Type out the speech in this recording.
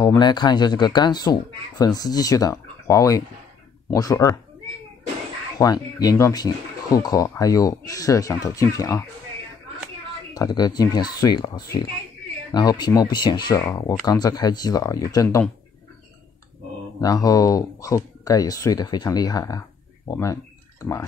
我们来看一下这个甘肃粉丝继续的华为魔术2换原装屏后壳，还有摄像头镜片啊，它这个镜片碎了啊，碎了，然后屏幕不显示啊，我刚才开机了啊，有震动，然后后盖也碎的非常厉害啊，我们马。